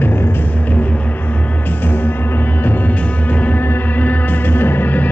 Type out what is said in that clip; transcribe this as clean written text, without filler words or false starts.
(no speech)